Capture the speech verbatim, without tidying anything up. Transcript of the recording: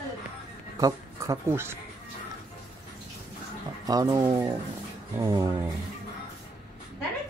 か、かくし、あの、うん。誰。